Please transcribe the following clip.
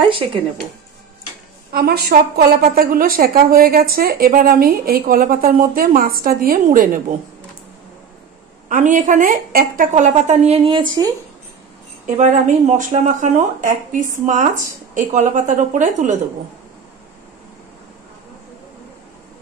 সেঁকে নেব। আমার সব কলা পাতাগুলো সেকা হয়ে গেছে। এবার আমি এই কলা পাতার মধ্যে মাছটা দিয়ে মুড়ে নেব। আমি এখানে একটা কলা পাতা নিয়ে নিয়েছি। এবার আমি মশলা মাখানো এক পিস মাছ এই কলা পাতার ওপরে তুলে দেবো।